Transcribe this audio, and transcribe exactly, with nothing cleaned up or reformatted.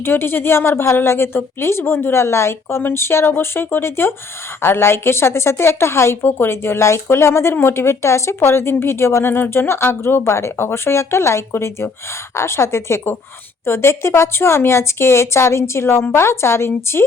ভিডিওটি যদি আমার ভালো লাগে তো প্লিজ বন্ধুরা like, comment, share অবশ্যই করে দিও। আর লাইকের সাথে সাথে একটা হাইপও করে দিও। লাইক করলে আমাদের মোটিভেটটা আসে, পরের দিন ভিডিও বানানোর জন্য আগ্রহ বাড়ে। অবশ্যই একটা লাইক করে দিও আর সাথে থেকো। তো দেখতে পাচ্ছ আমি আজকে চার ইঞ্চি লম্বা, চার ইঞ্চি।